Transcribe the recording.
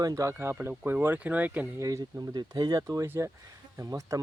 હોય ને તો આખા આપણે કોઈ ઓળખી ન હોય કે ને એવી રીતનું બધું થઈ જતું હોય છે. ને મસ્ત.